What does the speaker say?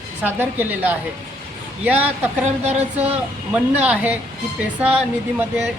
सादर केलेलं आहे. या तक्रारदाराचं म्हणणं आहे की पेसा निधीमध्ये.